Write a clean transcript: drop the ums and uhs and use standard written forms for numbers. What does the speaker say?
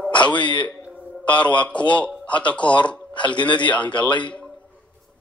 Waxaa weeye qaar waa kuwo hadda ka hor halganadii aan gallay.